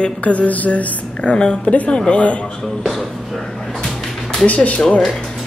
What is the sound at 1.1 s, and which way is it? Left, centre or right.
Speech, left.